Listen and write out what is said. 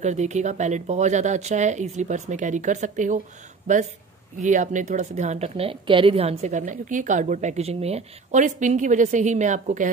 कर देखिएगा, पैलेट बहुत ज़्यादा अच्छा है, इजीली पर्स में कैरी कर सकते हो। बस ये आपने थोड़ा सा ध्यान रखना है, कैरी ध्यान से करना है क्योंकि ये कार्डबोर्ड पैकेजिंग में है। और इस पिन की वजह से ही मैं आपको कह